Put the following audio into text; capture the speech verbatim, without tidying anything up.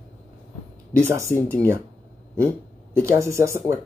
This a same thing, yeah. Hmm? You can't say something where